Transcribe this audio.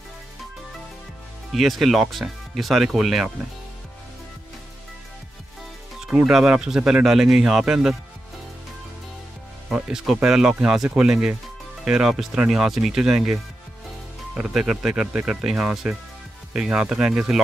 ये इसके लॉक्स हैं, ये सारे खोलने हैं आपने। स्क्रू ड्राइवर आप सबसे पहले डालेंगे यहाँ पे अंदर और इसको पहला लॉक यहाँ से खोलेंगे, फिर आप इस तरह यहाँ से नीचे जाएंगे करते करते करते करते यहाँ से फिर यहाँ तक आएंगे, इसके।